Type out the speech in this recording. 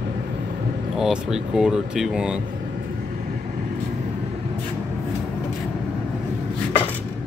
All 3/4 T1.